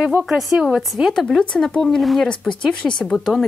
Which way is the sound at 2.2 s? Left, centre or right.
Centre.